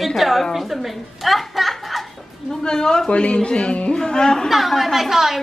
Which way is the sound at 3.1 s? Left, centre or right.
Left.